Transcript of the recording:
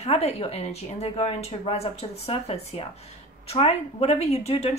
Inhabit your energy and they're going to rise up to the surface here. Try whatever you do, don't